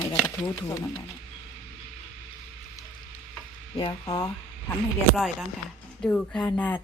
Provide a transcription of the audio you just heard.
แล้วก็ถูๆ เหมือนกัน เดี๋ยวขอทำให้เรียบร้อยก่อนค่ะ ดูค่ะหน้า